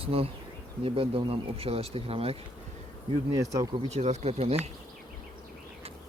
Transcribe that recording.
Mocno nie będą nam obsiadać tych ramek. Miód nie jest całkowicie zasklepiony.